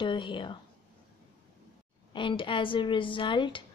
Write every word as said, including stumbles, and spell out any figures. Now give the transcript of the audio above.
Here, and as a result